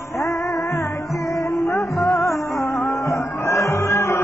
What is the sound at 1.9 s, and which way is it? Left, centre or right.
Music, left.